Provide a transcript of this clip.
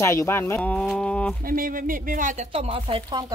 ชายอยู่บ้านไหมอ๋อ ไม่ว่าจะต้มเอาใส่พร้อมกับ